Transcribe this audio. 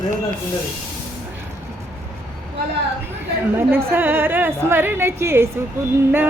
మనసారా స్మరణ చేసుకున్నా.